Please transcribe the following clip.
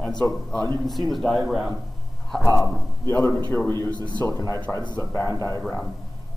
And so you can see in this diagram, the other material we use is silicon nitride. This is a band diagram.